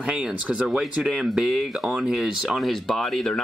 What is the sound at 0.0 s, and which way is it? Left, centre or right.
Speech, centre.